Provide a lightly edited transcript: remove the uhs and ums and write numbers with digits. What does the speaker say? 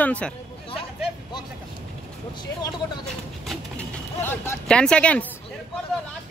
Sir. 10 seconds.